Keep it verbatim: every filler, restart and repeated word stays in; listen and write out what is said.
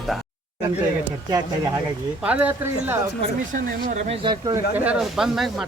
ಅಂತ ಈಗ ಚರ್ಚೆ ಆಗ್ತಾ ಇದೆ. ಹಾಗಾಗಿ ಪಾದಯಾತ್ರೆ ಇಲ್ಲ, ಪರ್ಮಿಷನ್ ಏನು ರಮೇಶ್ ಜಾರಕಿಹೊಳಿ ಕೇಳ್ಯಾರ, ಅವ್ರು ಬಂದ ಮ್ಯಾಗ.